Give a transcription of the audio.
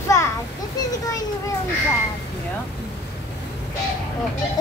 Fast. This is going really fast. Yeah.